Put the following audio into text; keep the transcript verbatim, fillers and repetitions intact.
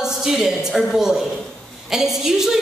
Students are bullied, and it's usually